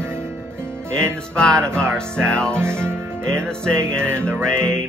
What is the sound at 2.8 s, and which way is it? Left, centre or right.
Music, right.